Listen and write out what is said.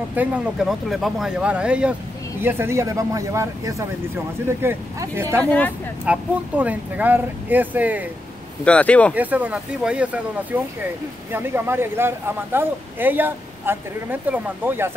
Tengan lo que nosotros les vamos a llevar a ellas y ese día les vamos a llevar esa bendición. Así de que estamos a punto de entregar ese donativo, ese donativo ahí, esa donación que mi amiga María Aguilar ha mandado. Ella anteriormente lo mandó, ya.